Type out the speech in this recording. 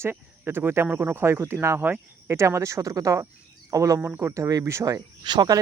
যাতে করে তেমন কোনো ক্ষয়ক্ষতি না হয়। এটা আমাদের সতর্কতা অবলম্বন করতে হবে এই বিষয়ে। সকালে।